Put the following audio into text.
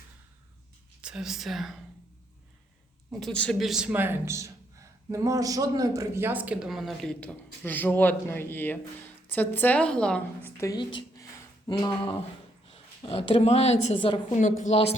Це все. Ну, тут ще більш-менш. Нема жодної прив'язки до моноліту. Жодної. Ця цегла тримається за рахунок власного.